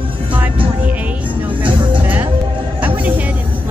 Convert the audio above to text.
5:28, November 5th. I went ahead and